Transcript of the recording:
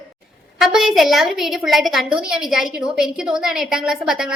അപ്പൊ ഗൈസ്, എല്ലാവരും video full ആയിട്ട് കണ്ടു എന്ന് ഞാൻ വിചാരിക്കുന്നു. അപ്പൊ എനിക്ക് തോന്നുകയാണ് എട്ടാം ക്ലാസ്സും 10-ാം.